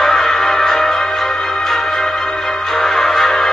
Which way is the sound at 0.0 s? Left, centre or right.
Centre.